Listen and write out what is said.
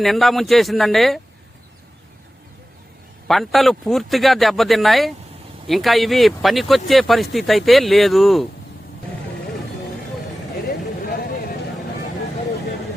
నిండా ముంచేసిందండి. పంటలు పూర్తిగా దెబ్బతిన్నాయి. ఇంకా ఇవి పనికొచ్చే పరిస్థితి అయితే లేదు.